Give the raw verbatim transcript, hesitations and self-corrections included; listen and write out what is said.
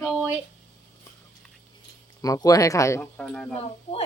โกย มากล้วยให้ใคร เหมากล้วย